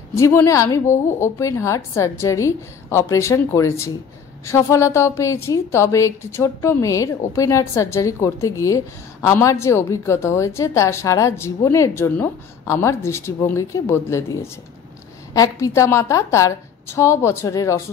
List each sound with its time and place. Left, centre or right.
0.1 s a woman's voice: centre